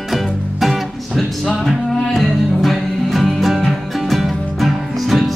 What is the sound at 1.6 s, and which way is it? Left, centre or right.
Music, centre.